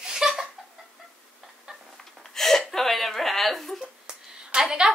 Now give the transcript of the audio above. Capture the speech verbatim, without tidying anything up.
No, I never have. I think I.